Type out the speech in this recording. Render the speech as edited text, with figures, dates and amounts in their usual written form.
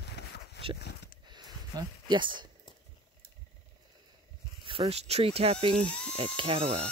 Sure. Huh? Yes. First tree tapping at Catterwell.